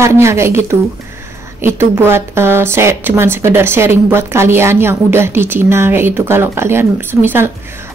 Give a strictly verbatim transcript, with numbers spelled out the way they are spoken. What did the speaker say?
Kayak gitu. Itu buat uh, saya cuman sekedar sharing buat kalian yang udah di Cina kayak itu. Kalau kalian semisal.